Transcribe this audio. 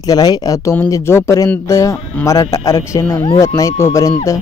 आहे, तो म्हणजे जोपर्यंत मराठा आरक्षण मिळत नाही तोपर्यंत.